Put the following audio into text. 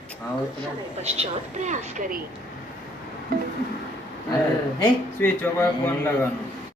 हाँ, उतरा। समय पश्चात प्रयास करें। अरे, हे? स्विच ऑफ है, फोन लगानो।